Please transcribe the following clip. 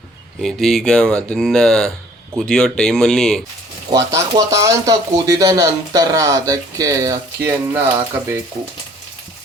ಇದೀಗ ಅದನ್ನು ಕುದಿಯೋ ಟೈಮಲ್ಲಿ ಕೊತ ಕೊತ ಅಂತ ಕುದಿದ ನಂತರ ಅದಕ್ಕೆ ಅಕ್ಕಿಯನ್ನು ಹಾಕಬೇಕು.